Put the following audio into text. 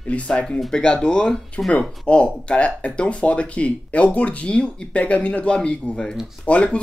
Ele sai como pegador. Tipo, meu, ó, o cara é tão foda que é o gordinho e pega a mina do amigo, velho. Olha.